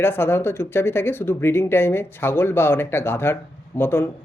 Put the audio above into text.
এরা সাধারণত চুপচাপই থাকে, শুধু ব্রিডিং টাইমে ছাগল বা অনেকটা গাধার মতন।